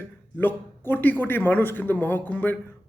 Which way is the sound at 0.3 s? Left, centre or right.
Left.